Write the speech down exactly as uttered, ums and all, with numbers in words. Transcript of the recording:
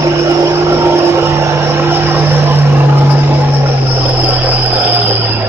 (no speech)